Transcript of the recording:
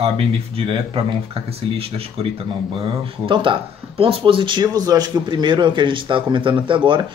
A Benif direto pra não ficar com esse lixo da Chikorita no banco. Então tá. Pontos positivos, eu acho que o primeiro é o que a gente tá comentando até agora.